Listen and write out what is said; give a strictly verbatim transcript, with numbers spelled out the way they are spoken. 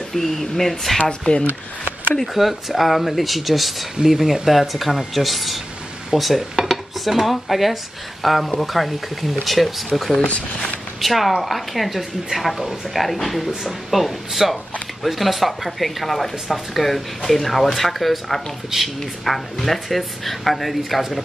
The mince has been fully cooked. Um, literally just leaving it there to kind of just, what's it, simmer, I guess. Um, we're currently cooking the chips because, child, I can't just eat tacos. I gotta eat it with some food. So we're just gonna start prepping kind of like the stuff to go in our tacos. I've gone for cheese and lettuce. I know these guys are gonna